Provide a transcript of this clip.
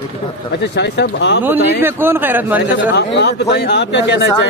अच्छा शाहिद साहब, आप नून लीग में कौन गैरतमंद है? आप बताएं, आप क्या कहना चाहेंगे?